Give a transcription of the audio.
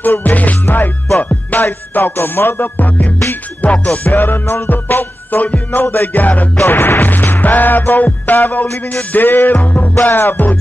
Red sniper, nice stalker, motherfucking beat walker, better known as the folks, so you know they gotta go. 5050, leaving you dead on arrival.